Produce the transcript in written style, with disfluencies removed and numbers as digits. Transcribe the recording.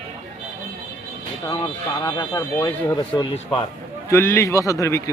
এটা আমার চারা বেচার বয়সই হবে 40 পার। 40 বছর ধরে বিক্রি।